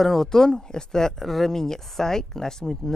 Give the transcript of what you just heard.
No outono, esta raminha sai, que nasce muito.